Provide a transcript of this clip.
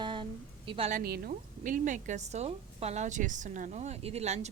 ఇవాళ నేను మిల్ మేకర్స్తో పలావ్ చేస్తున్నాను. ఇది లంచ్.